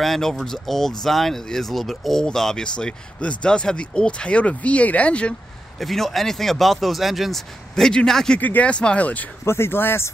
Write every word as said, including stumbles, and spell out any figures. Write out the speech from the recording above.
End over old design. It is a little bit old, obviously, but this does have the old Toyota V eight engine. If you know anything about those engines, they do not get good gas mileage, but they last.